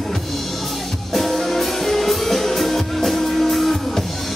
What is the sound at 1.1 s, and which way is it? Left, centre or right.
Music, centre.